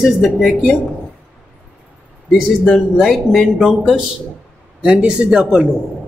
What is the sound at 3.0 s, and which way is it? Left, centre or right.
Speech, centre.